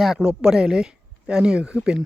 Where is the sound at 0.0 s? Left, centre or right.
Centre.